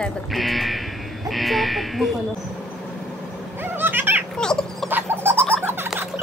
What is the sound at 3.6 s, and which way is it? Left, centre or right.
Cat, right.